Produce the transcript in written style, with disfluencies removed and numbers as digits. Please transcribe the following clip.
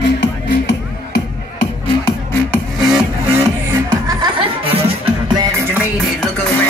Glad that you made it. Look around.